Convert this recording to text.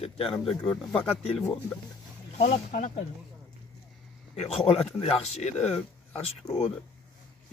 Ketganimda ko'rdim, faqat telefonda. Holat qanaqa edi? Holati yaxshi edi, yaxshi turuvdi.